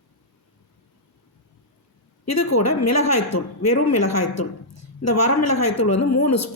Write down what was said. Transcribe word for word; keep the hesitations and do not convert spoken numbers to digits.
இது கூட மிளகாய்த்தூள், வெறும் மிளகாய்த்தூள். இந்த வர மிளகாய்த்தூள் வந்து மூணு ஸ்பூன்.